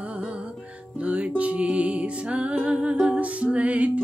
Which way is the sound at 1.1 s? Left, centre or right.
Right.